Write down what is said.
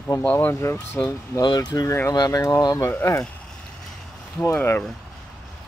Modeling trips, another 2 grand I'm adding on, but whatever.